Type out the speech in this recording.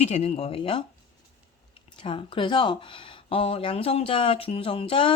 되는 거예요. 자, 그래서 양성자, 중성자,